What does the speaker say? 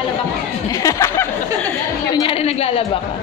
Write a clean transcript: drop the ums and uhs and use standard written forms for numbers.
Kunyari naglalaba ka.